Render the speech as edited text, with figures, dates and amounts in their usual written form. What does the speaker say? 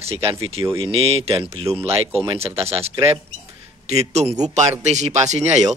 Saksikan video ini dan belum like, komen, serta subscribe, ditunggu partisipasinya yo.